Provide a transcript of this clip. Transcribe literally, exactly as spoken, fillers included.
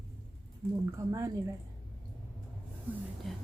หมุนเข้ามานี่แหละ นะจ๊ะ